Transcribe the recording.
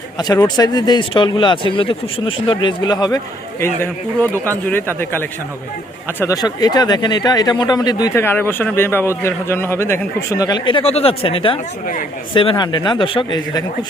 আচ্ছা, রোড সাইডে যে স্টলগুলো আছে এগুলোতে খুব সুন্দর সুন্দর ড্রেসগুলো হবে। এই যে দেখেন, পুরো দোকান জুড়ে তাদের কালেকশন হবে। আচ্ছা দর্শক, এটা দেখেন, এটা এটা মোটামুটি 2 থেকে 2.5 বছরের মেয়ে বাবুদের জন্য হবে। দেখেন খুব সুন্দর কালেকশন। এটা কত যাচ্ছেন? এটা 700 না দর্শক? এই যে দেখেন খুব।